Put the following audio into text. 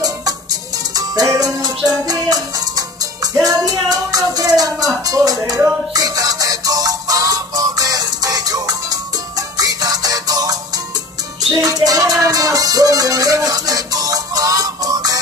Pero no sabía que había uno que era más poderoso. Quítate tú pa' ponerte yo. Quítate tú. Sí que era más poderoso. Quítate tú pa' ponerte.